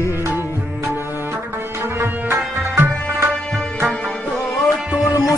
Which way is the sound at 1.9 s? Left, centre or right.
Right.